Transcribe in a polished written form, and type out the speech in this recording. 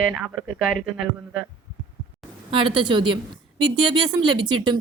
അവർക്ക് കരുത്ത് നൽകുന്നത്. അടുത്ത ചോദ്യം, വിദ്യാഭ്യാസം ലഭിച്ചിട്ടും.